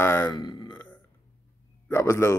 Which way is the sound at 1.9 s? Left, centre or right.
Left.